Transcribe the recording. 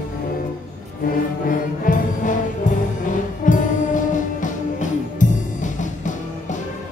(no speech)